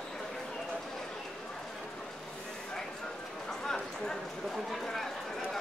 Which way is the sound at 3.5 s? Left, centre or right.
Centre.